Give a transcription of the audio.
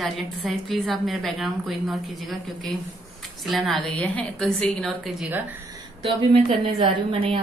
जा रही हूँ एक्सरसाइज। प्लीज आप मेरे बैकग्राउंड को इग्नोर कीजिएगा क्योंकि सिलन आ गई है, तो इसे इग्नोर कीजिएगा। तो अभी मैं करने जा रही हूँ, मैंने यहाँ।